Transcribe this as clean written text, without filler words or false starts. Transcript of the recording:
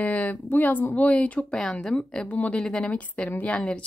Bu oyayı çok beğendim. Bu modeli denemek isterim diyenler için.